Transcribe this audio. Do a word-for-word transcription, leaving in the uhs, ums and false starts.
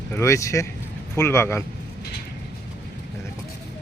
রয়েছে ফুল বাগান। এই দেখুন।